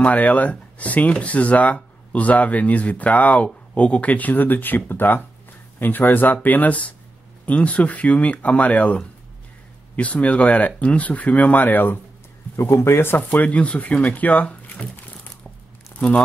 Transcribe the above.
Amarela sem precisar usar verniz vitral ou qualquer tinta do tipo, tá? A gente vai usar apenas insufilme amarelo. Isso mesmo, galera, insufilme amarelo. Eu comprei essa folha de insufilme aqui, ó, no